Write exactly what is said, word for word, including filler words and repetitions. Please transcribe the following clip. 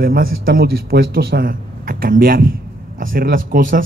Además estamos dispuestos a, a cambiar, a hacer las cosas.